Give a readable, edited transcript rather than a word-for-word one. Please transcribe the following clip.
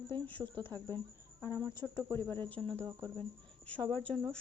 সুস্থ থাকবেন আর আমার ছোট্ট পরিবারের জন্য দোয়া করবেন। সবার জন্য।